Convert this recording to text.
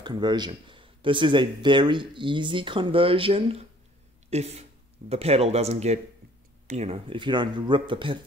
Conversion. This is a very easy conversion if the pedal doesn't get, you know, if you don't rip the